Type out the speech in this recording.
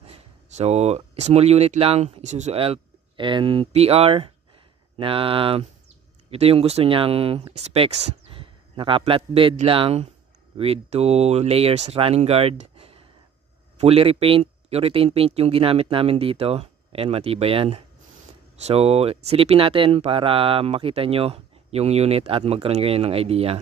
So small unit lang, Isuzu Elf and PR na ito yung gusto niyang specs. Naka flatbed lang with 2 layers running guard. Fully repaint, urethane paint yung ginamit namin dito. Ayan, matibay yan. So silipin natin para makita nyo yung unit at magkaroon kayo ng idea.